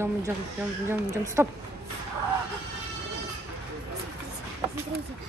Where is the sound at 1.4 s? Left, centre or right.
Centre.